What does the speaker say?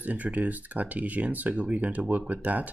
Introduced Cartesian, so we're going to work with that.